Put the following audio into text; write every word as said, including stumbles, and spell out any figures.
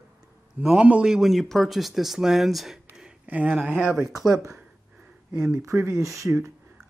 Normally when you purchase this lens, and I have a clip in the previous shoot.